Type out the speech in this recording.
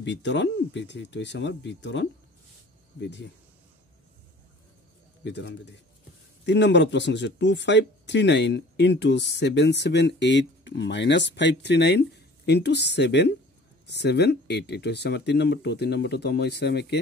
বিতৰণ বিধি। এইটো হৈছে আমাৰ বিতৰণ বিধি, বিতৰণ বিধি। 3 নম্বৰত প্ৰশ্ন দিছে 2539 into 778 minus 539 into 778। এইটো হৈছে আমাৰ 3 নম্বৰটো। 3 নম্বৰটো আমাৰ হৈছে একে।